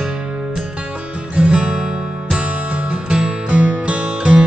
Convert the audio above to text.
(no speech)